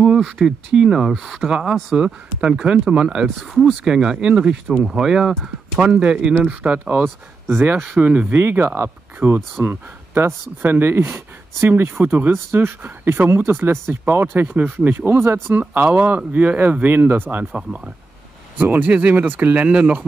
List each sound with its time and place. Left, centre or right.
0.0 s speech: centre
3.3 s speech: centre
4.6 s speech: centre
5.8 s speech: centre
7.4 s speech: right
8.1 s speech: right
8.4 s speech: right
9.2 s speech: right
12.3 s speech: right
15.7 s speech: right
17.5 s speech: centre
18.6 s speech: right